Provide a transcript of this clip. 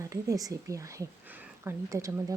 Recipe आहे. आणि त्याच्यामध्ये.